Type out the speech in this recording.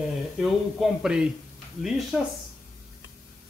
Eu comprei lixas.